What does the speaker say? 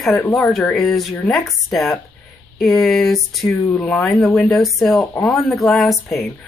Cut it larger is your next step is to line the windowsill on the glass pane.